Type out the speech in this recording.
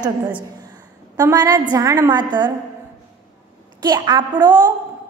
રાષ્ટ્રધ્વજ. તમારા જાણ માતર કે આપણો.